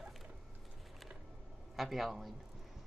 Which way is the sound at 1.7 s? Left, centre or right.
Centre.